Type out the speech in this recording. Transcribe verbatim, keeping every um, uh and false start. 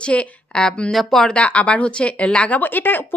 পর্দা আবার হচ্ছে লাগাবো। এটা।